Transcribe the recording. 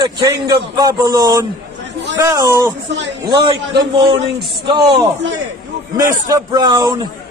The king of Babylon fell like the morning star. Mr. Brown.